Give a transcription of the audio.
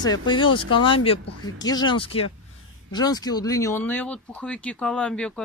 Появилась Коламбия, пуховики женские. Женские удлиненные вот пуховики Коламбия.